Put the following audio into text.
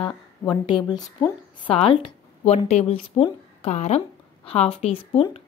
1 tablespoon salt, 1 tablespoon కారం, half tea spoon.